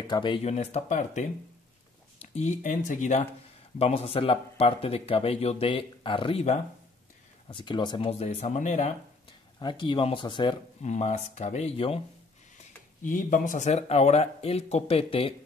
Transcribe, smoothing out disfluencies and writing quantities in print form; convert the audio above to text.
Cabello en esta parte y enseguida vamos a hacer la parte de cabello de arriba, así que lo hacemos de esa manera. Aquí vamos a hacer más cabello y vamos a hacer ahora el copete.